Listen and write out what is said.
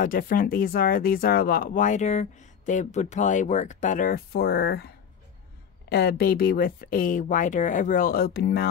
How different these are. These are a lot wider. They would probably work better for a baby with a real open mouth.